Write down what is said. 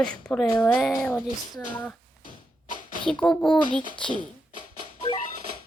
슈퍼레어에 어딨어? 피고브 리키.